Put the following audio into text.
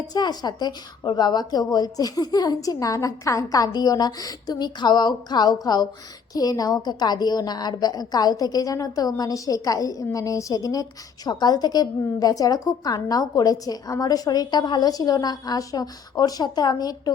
আর সাথে ওর বাবাকেও বলছে। আমি বলছি না না, কাঁদিও না, তুমি খাওয়াও, খাও খাও, খেয়ে নাও, ওকে কাঁদিও না। আর কাল থেকে জানো তো মানে মানে সেদিনে সকাল থেকে বেচারা খুব কান্নাও করেছে। আমারও শরীরটা ভালো ছিল না, আর ওর সাথে আমি একটু।